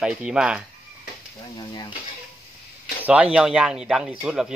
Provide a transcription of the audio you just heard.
ไปที่มา ซอยเหี่ยวยาง ซอยเหี่ยวยางนี่ดังที่สุดแล้วพี่